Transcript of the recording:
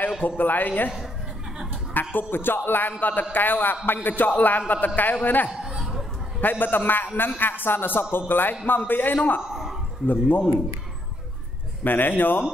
វគ្រប់កន្លែងហ៎ អាគប់កញ្ចក់ឡានក៏តកែវ អាបាញ់កញ្ចក់ឡានក៏តកែវឃើញណា។ ហើយបើតម៉ាក់ហ្នឹងអសន្តិសុខគ្រប់កន្លែង មកអំពីអីនោះ? ល្ងងមែនទេញោម?